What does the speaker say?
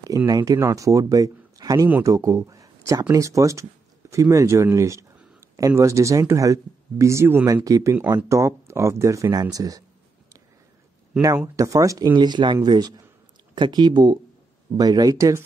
In 1904 by Hani Motoko, Japanese first female journalist, and was designed to help busy women keeping on top of their finances. Now, the first English language Kakeibo by writer